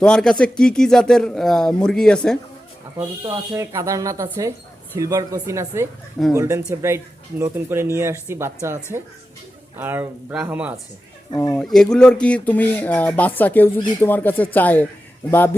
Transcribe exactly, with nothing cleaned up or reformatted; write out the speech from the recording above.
তোমার কাছে কি কি জাতের আহ, মুরগি আছে? আপাতত আছে কাদারনাথ আছে, সিলভার কোচিন আছে, গোল্ডেন সেব্রাইট নতুন করে নিয়ে আসছি, বাচ্চা আছে, আর ব্রাহ্মা আছে। ও, এগুলোর কি তুমি আহ, বাচ্চা কেউ যদি তোমার কাছে চায় বা।